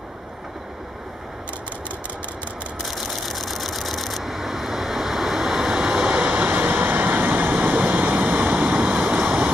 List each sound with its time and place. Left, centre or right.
2.8 s vehicle: centre
6.0 s vehicle: right
9.1 s a sound: centre